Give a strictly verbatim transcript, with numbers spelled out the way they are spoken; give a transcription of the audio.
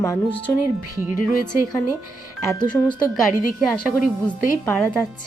মানুষজনের ভিড় রয়েছে এখানে। এত সমস্ত গাড়ি দেখে আশা করি বুঝতেই পারা যাচ্ছে।